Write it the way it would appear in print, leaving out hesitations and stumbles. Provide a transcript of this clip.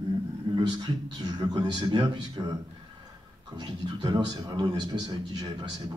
Le script, je le connaissais bien puisque, comme je l'ai dit tout à l'heure, c'est vraiment une espèce avec qui j'avais passé beaucoup.